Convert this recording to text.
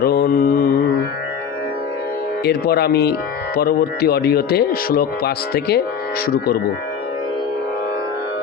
এরপর আমি পরবর্তী অডিওতে শ্লোক 5 থেকে শুরু করব।